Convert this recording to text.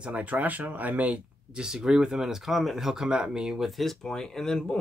And I trash him. I may disagree with him in his comment, and he'll come at me with his point, and then boom.